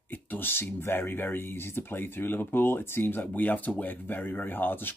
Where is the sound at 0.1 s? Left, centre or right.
Left.